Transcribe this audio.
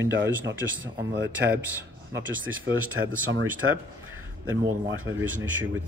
Windows, not just on the tabs, not just this first tab, the summaries tab, then more than likely there is an issue with